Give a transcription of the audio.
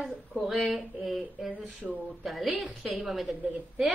קורה איזשהו תהליך שאימא מדגדגת את.